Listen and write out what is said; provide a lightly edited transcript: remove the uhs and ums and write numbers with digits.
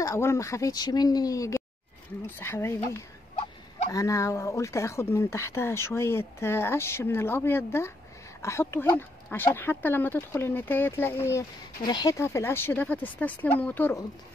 اولا ما خافتش مني. بص حبايبي، أنا قلت اخد من تحتها شوية قش من الأبيض ده احطه هنا، عشان حتى لما تدخل النتاية تلاقي ريحتها في القش ده فتستسلم وترقد.